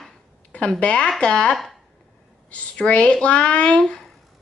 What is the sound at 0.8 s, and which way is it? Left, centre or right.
Speech, left.